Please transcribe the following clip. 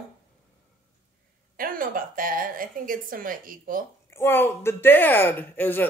I don't know about that. I think it's somewhat equal. Well, the dad is at